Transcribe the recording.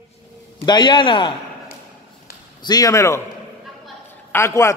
Dayana, sígamelo. A4.